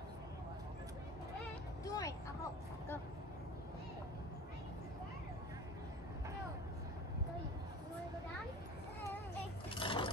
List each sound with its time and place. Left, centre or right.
1.9 s vehicle: centre
9.7 s vehicle: centre